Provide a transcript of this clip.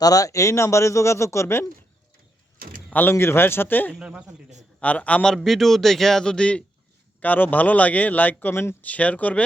তারা এই নাম্বারে যোগাযোগ করবেন আলমগীর ভাইয়ের সাথে। আর আমার ভিডিও দেখে যদি কারো ভালো লাগে like comment share করবে।